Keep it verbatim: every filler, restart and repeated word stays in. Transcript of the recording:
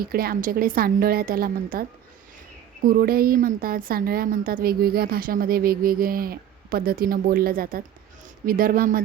इकडे आमच्याकडे सांडळ्या त्याला म्हणतात, कुरोड्याही म्हणतात, सांडळ्या म्हणतात. वेगवेगळ्या भाषामध्ये वेगवेगळे पद्धतीनं बोललं जातात. विदर्भामध्ये.